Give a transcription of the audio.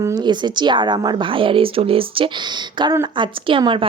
এসেছি আর আমার ভাই আর চলে এসছে, কারণ আজকে আমার ভাই।